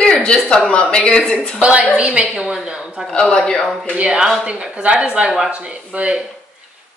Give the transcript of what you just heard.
We were just talking about making a TikTok. But like me making one though. I'm talking about. Oh, like your own page. Yeah, I don't think, because I just like watching it, but.